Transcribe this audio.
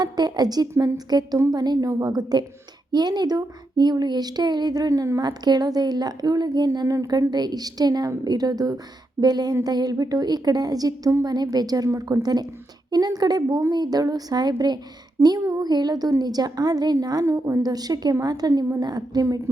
ಮತ್ತು ಅಜಿತ್ ಮನಸ್ಸಿಗೆ ತುಂಬಾ ನೋವಾಗುತ್ತೆ. ಏನಿದು, ಇವಳು ಎಷ್ಟೇ ಹೇಳಿದರೂ ನನ್ನ ಮಾತು ಕೇಳೋದೇ ಇಲ್ಲ, ಇವಳಿಗೆ ನನ್ನನ್ನು ಕಂಡ್ರೆ ಇಷ್ಟೇನಾ ಇರೋದು ಬೆಲೆ ಅಂತ ಹೇಳಿಬಿಟ್ಟು ಈ ಕಡೆ ಅಜಿತ್ ತುಂಬಾ ಬೇಜಾರು ಮಾಡ್ಕೊತಾನೆ. ಇನ್ನೊಂದು ಕಡೆ ಭೂಮಿ ಇದ್ದವಳು, ಸಾಹೇಬ್ರೆ ನೀವು ಹೇಳೋದು ನಿಜ, ಆದರೆ ನಾನು ಒಂದು ವರ್ಷಕ್ಕೆ ಮಾತ್ರ ನಿಮ್ಮನ್ನು ಅಗ್ರಿಮೆಂಟ್.